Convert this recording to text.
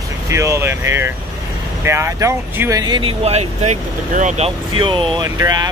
Some fuel in here. Now, don't you in any way think that the girl don't fuel and drive.